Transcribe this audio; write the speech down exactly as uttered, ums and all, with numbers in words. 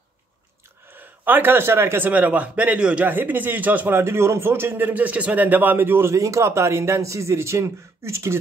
Arkadaşlar herkese merhaba. Ben Eli Hoca. Hepinize iyi çalışmalar diliyorum. Soru çözümlerimizi es kesmeden devam ediyoruz ve İnkılap tarihinden sizler için üç kilit